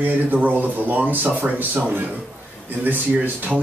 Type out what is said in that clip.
Created the role of the long-suffering Sonia in this year's Tony.